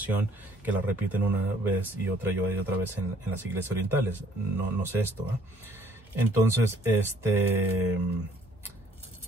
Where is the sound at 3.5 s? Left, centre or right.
Centre.